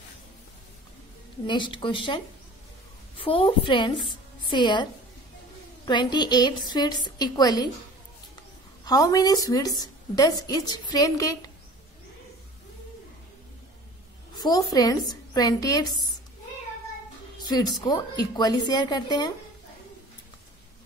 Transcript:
Next question, 4 friends share 28 sweets equally. How many sweets does each friend get? 4 friends 28 sweets को equally share करते हैं।